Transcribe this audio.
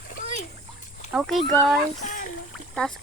Okay, guys. Taas.